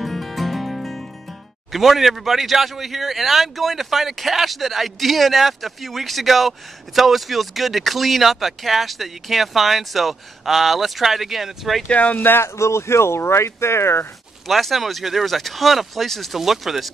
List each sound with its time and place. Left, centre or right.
0.0 s music: centre
1.7 s speech: centre
11.9 s speech: left
12.2 s speech: left
12.5 s speech: left
14.5 s speech: centre